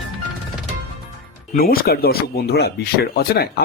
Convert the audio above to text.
নমস্কার দর্শক বন্ধুরা, বিশ্বের অচেনায়।